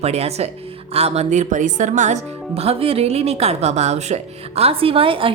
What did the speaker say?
પડ્યા છે. આ મંદિર પરિસરમાં જ ભવ્ય રેલી નીકાળવામાં આવશે. આ સિવાય અહીં